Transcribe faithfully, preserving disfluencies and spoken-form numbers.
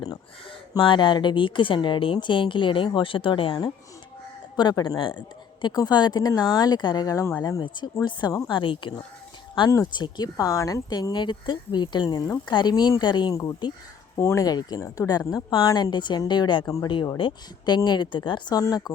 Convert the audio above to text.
മാരാരുടെ വീക്കുചെണ്ടയുടെയും ചേങ്കിലയുടെയും ഘോഷത്തോടെയാണ് പുറപ്പെടുന്നത്. തെക്കുംഭാഗത്തിന്റെ നാല് കരകളും വലംവെച്ച് ഉത്സവം അറിയിക്കുന്നു. അന്നുച്ചയ്ക്ക് പാണൻ തെങ്ങെഴുത്ത് വീട്ടിൽ നിന്നും കരിമീൻ കറിയും കൂട്ടി ഊണ് കഴിക്കുന്നു. തുടർന്ന് പാണന്റെ ചെണ്ടയുടെ അകമ്പടിയോടെ തെങ്ങെഴുത്തുകാർ സ്വർണ്ണ.